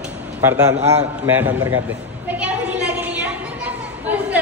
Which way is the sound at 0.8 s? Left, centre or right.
Right.